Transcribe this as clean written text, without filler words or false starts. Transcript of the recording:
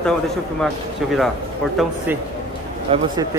Então, deixa eu filmar aqui, deixa eu virar. Portão C. Aí você tem.